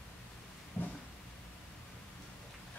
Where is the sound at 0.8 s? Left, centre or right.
Left.